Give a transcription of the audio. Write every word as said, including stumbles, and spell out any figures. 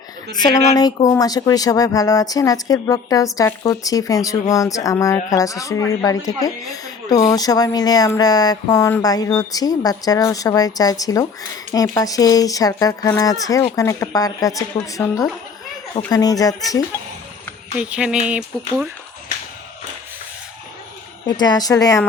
আসসালামু আলাইকুম, আশা করি সবাই ভালো আছেন। আজকের ব্লগটাও স্টার্ট করছি ফেঞ্চুগঞ্জ আমার খালা শাশুড়ির বাড়ি থেকে। তো সবাই মিলে আমরা এখন বাহির হচ্ছি, বাচ্চারাও সবাই চাইছিল। পাশেই সার কারখানা আছে, ওখানে একটা পার্ক আছে খুব সুন্দর, ওখানেই যাচ্ছি। এইখানে পুকুর। এটা আসলে আমার।